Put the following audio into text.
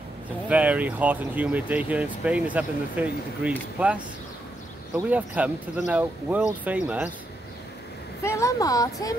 It's a very hot and humid day here in Spain. It's up in the 30 degrees plus. But we have come to the now world famous Villamartin